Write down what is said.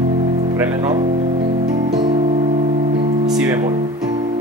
Re menor y Si bemol.